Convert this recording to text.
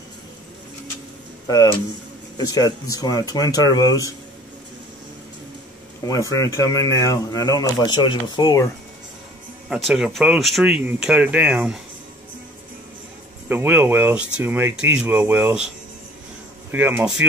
It's going to have twin turbos. I went for it and come in now, and I don't know if I showed you before. I took a Pro Street and cut it down, the wheel wells, to make these wheel wells. I got my fuel.